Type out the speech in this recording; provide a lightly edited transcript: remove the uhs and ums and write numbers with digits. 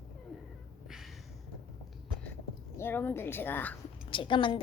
여러분들 제가 만든.